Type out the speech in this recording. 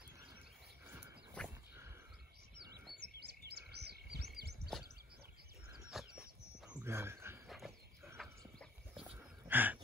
Who got it?